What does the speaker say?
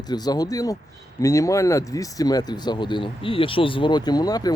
За годину, мінімальна 200 метрів за годину. І якщо в зворотньому напрямку,